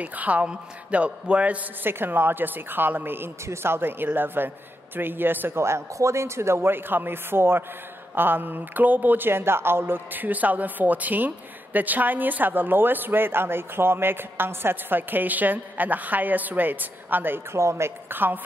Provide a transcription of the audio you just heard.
Become the world's second largest economy in 2011, 3 years ago. And according to the World Economic Forum Global Gender Outlook 2014, the Chinese have the lowest rate on the economic unsatisfaction and the highest rate on the economic confidence.